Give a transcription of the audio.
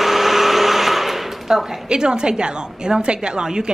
Okay, it don't take that long. It don't take that long. You